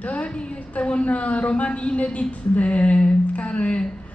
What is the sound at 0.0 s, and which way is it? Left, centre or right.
A woman's voice, left.